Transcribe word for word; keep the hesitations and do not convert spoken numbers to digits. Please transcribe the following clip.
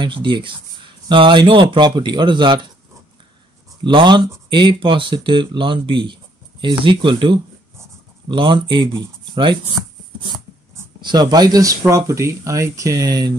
Dx. Now I know a property. What is that? Ln a positive ln b is equal to ln A B, right? So by this property I can